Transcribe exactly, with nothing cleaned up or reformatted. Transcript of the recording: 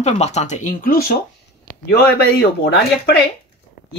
Rompen bastante. Incluso yo he pedido por AliExpress.